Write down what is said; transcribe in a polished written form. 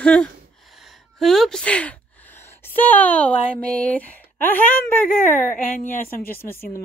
Oops. So I made a hamburger, and yes, I'm just missing the